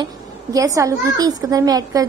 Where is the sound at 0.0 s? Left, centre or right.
Centre.